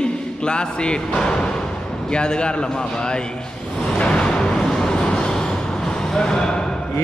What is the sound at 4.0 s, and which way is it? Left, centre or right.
Vehicle, left.